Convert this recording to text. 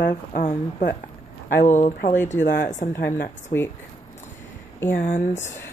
But I will probably do that sometime next week. And